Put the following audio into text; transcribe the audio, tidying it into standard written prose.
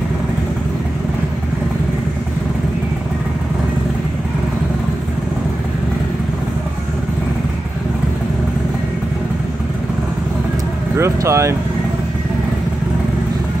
Drift time.